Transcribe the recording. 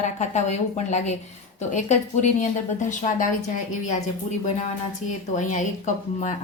ખાતા હોય એવું પણ લાગે. તો એક જ પૂરીની અંદર બધા સ્વાદ આવી જાય એવી આજે પૂરી બનાવવાના છીએ. તો અહીંયા એક કપમાં.